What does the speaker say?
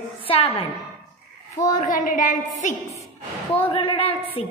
7, 406, 406.